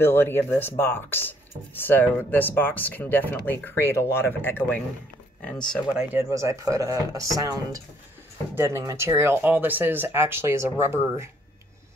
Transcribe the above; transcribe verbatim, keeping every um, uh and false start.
Ability of this box. So this box can definitely create a lot of echoing. And so what I did was I put a, a sound deadening material. All this is actually is a rubber.